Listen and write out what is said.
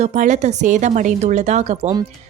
பலத்த சேதமடைந்துள்ளதாகவும்.